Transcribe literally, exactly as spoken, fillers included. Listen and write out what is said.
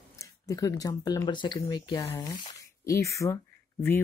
देखो example number second में क्या है, if v.